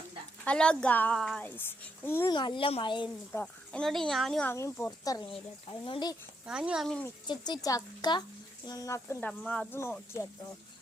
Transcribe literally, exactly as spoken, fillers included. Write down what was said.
Hello guys, ഇന്ന് നല്ല മഴയായിരുന്നു കേട്ടോ. എന്നോട് ഞാനും അമ്മയും പുറത്തിറങ്ങിയില്ല കേട്ടോ. എന്നോട് ഞാനും അമ്മയും മിറ്റത്ത് ചക്ക നന്നാക്കുന്നുണ്ട്. അമ്മ അത് നോക്കി കേട്ടോ.